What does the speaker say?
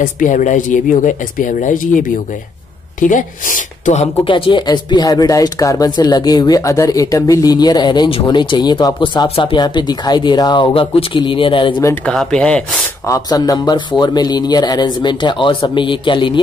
sp hybridized ये भी हो गए, sp hybridized ये भी हो गए, ठीक है। तो हमको क्या चाहिए, sp hybridized carbon से लगे हुए अदर एटम भी लीनियर अरेंज होने चाहिए। तो आपको साफ साफ यहाँ पे दिखाई दे रहा होगा कुछ की लीनियर अरेंजमेंट कहाँ पे है, ऑप्शन नंबर 4 में लीनियर अरेंजमेंट है और सब में ये क्या लीनियर।